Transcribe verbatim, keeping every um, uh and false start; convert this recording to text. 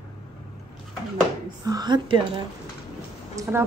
बहुत प्यारा है।